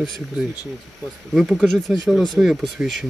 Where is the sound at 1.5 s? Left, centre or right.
Centre.